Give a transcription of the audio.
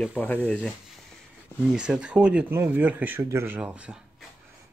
По грязи низ отходит, но вверх еще держался.